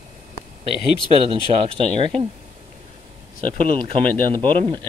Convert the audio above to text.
They're heaps better than sharks, don't you reckon? So put a little comment down the bottom.